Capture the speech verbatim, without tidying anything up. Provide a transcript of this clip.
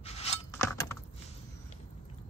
(no speech)